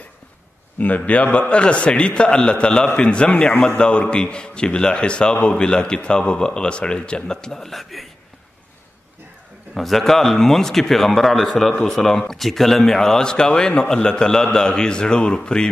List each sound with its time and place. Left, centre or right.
0.7 s a man's voice: left; by 8.1 s centre
9.8 s a man's voice: centre